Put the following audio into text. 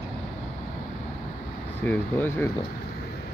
6262.